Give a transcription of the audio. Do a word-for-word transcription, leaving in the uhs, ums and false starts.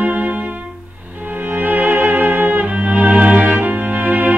(no speech)